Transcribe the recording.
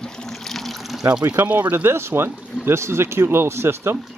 Now if we come over to this one, this is a cute little system.